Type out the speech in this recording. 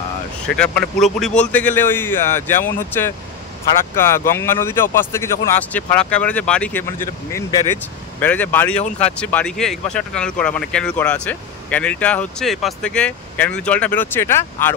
সেটা মানে পুরোপুরি বলতে গেলে ওই যেমন হচ্ছে ফারাক্কা গঙ্গা নদীটা ওপাশ থেকে যখন আসছে ফারাক্কা ব্যারেজে বাড়ি খেয়ে, মানে যেটা মেন ব্যারেজ, ব্যারেজে বাড়ি যখন খাচ্ছে, বাড়ি খেয়ে এই পাশে একটা টানেল করা, মানে ক্যানেল করা আছে। ক্যানেলটা হচ্ছে এই পাশ থেকে ক্যানেলের জলটা বেরোচ্ছে এটা, আর